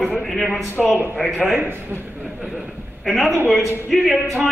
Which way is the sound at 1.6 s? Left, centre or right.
Right.